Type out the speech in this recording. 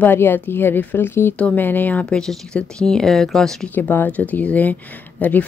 बारी आती है रिफ़िल की, तो मैंने यहाँ पे जो चीज़ें थी ग्रॉसरी के बाद जो चीज़ें।